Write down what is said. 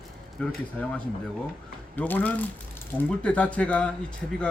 이렇게 사용하시면 되고, 요거는 봉굴대 자체가 이 채비가